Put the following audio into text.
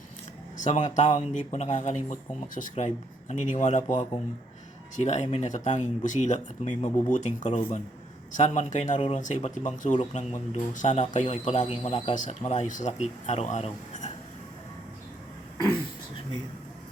Sa mga taong hindi po nakakalimot pong mag-subscribe, naniniwala po akong sila ay may natatanging busilak at may mabubuting kalooban. Saan man kayo naroon sa iba't ibang sulok ng mundo, sana kayo ay palaging malakas at malayo sa sakit araw-araw. Excuse me.